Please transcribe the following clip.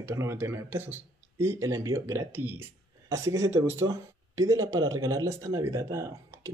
99 pesos y el envío gratis. Así que si te gustó, pídela para regalarla esta Navidad a quien.